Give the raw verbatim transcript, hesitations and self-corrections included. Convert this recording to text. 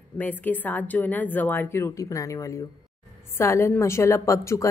मैं इसके साथ जो है ना जवार की रोटी बनाने वाली हूँ। सालन माशाल्लाह पक चुका।